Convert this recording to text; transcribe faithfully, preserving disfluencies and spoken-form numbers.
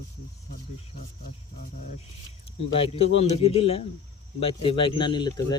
পঁচিশ, ছাব্বিশ, সাতাশ, আঠাশ। বাইক তো বন্ধ কি দিলাম, বাইক বাইক না নিলে তো।